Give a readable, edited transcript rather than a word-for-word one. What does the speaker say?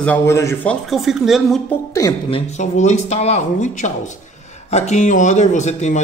O OrangeFox, porque eu fico nele muito pouco tempo, né? Só vou lá instalar a ROM e tchau. Aqui em Other você tem mais